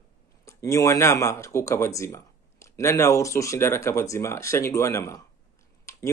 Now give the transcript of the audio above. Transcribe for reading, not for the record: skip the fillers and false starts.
Nyi wanama rikoka pvwadzima. Na nao ritso shinda raka pvwadzima, sha nyi ndo wanama. Nyi